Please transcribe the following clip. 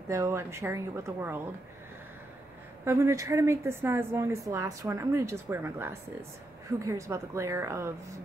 Though I'm sharing it with the world. I'm going to try to make this not as long as the last one. I'm going to just wear my glasses. Who cares about the glare of